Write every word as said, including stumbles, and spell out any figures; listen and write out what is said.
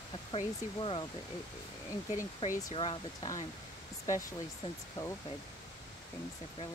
A crazy world, and getting crazier all the time, especially since COVID. Things have really